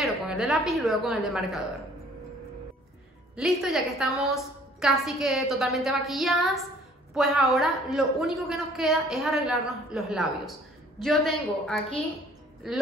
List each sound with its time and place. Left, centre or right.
0.0 s a woman's voice: centre
3.3 s a woman's voice: centre